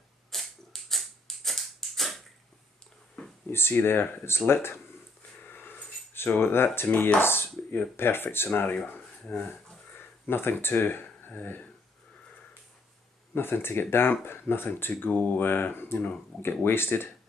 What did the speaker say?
You see there, it's lit. So that to me is your perfect scenario. Nothing to get damp, nothing to go, get wasted.